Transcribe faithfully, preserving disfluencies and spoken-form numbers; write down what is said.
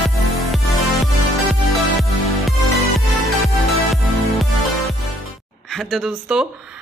तो दोस्तों।